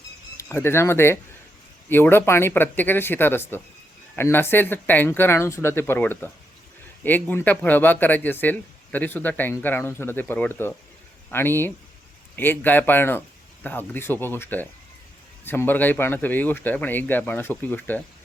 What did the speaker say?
तर त्याच्यामध्ये एवढं पाणी प्रत्येकाच्या शेतात असतं आणि नसेल तर टँकर आणूनसुद्धा ते परवडतं. एक गुंठा फळबाग करायची असेल तरीसुद्धा टँकर आणूनसुद्धा ते परवडतं. आणि एक गाय पाळणं तर अगदी सोपं गोष्ट आहे. 100 गाई पाळणं तर वेगळी गोष्ट आहे, पण एक गाय पाळणं सोपी गोष्ट आहे.